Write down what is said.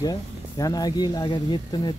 Yana yil agar 7 metr.